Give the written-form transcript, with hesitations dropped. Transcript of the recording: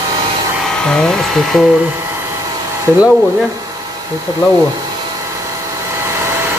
Đấy, sấy khô đi. Sấy lâu rồi nhá, sấy thật lâu rồi.